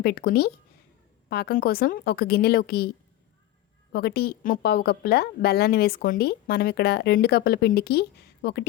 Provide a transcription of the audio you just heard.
పెట్టుకుని పాకం కోసం ఒక గిన్నెలోకి 1.75 కప్పుల బెల్లాన్ని వేసుకోండి. మనం ఇక్కడ 2 కప్పుల పిండికి 1.